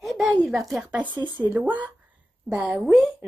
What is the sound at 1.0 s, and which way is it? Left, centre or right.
Speech, right.